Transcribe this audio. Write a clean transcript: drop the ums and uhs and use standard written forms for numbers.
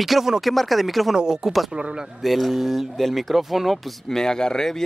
Micrófono, ¿qué marca de micrófono ocupas por lo regular? Del micrófono, pues me agarré bien.